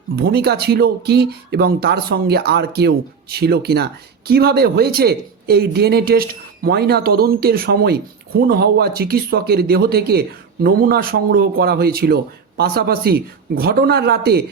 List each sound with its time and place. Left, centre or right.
0.2 s speech: right